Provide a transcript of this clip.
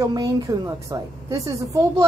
Maine Coon looks like. This is a full-blood.